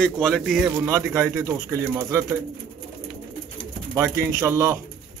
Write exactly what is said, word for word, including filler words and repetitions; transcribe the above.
Quality है वो ना दिखाई दे तो उसके लिए माजरत है। बाकी इंशाल्लाह।